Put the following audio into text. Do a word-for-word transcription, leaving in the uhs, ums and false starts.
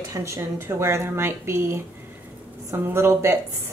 Attention to where there might be some little bits.